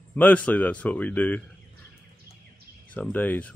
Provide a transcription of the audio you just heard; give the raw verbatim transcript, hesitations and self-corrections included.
Mostly that's what we do. Some days.